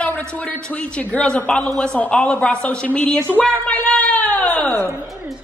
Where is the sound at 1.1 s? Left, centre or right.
Centre.